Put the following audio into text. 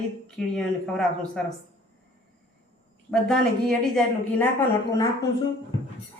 કીડીઓને ખવડાવશું સરસ. બધાને ઘી અડી જાય એટલું ઘી નાખવાનું, એટલું નાખું છું.